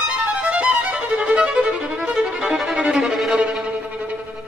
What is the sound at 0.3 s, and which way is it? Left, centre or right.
Violin, centre.